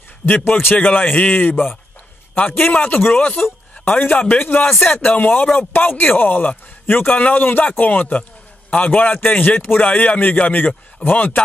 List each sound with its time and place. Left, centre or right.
0.2 s a man's voice: left